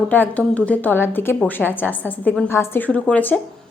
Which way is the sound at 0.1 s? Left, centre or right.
Left.